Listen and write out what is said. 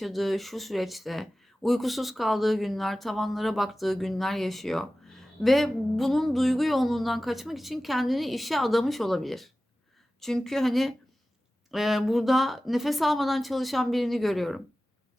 Yaşadığı şu süreçte uykusuz kaldığı günler, tavanlara baktığı günler yaşıyor. Ve bunun duygu yoğunluğundan kaçmak için kendini işe adamış olabilir. Çünkü hani burada nefes almadan çalışan birini görüyorum.